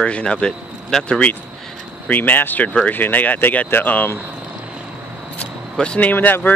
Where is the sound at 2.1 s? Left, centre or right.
Left.